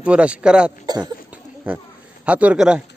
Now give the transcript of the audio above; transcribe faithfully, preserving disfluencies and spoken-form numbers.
वर अशी करा हात. हां हां हात वर करा.